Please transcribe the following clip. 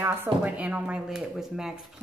I also went in on my lid with MAC's